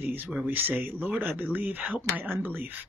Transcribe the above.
Where we say, Lord, I believe, help my unbelief.